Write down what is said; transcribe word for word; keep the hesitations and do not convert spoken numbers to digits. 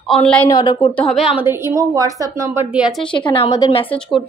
অনলাইনে অর্ডার করতে হবে। আমাদের imo WhatsApp number দেওয়া আছে, সেখানে আমাদের মেসেজ করতে।